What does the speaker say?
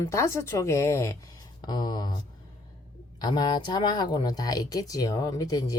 다섯 촉에 아마 자마하고는 다 있겠지요. 밑에 이제.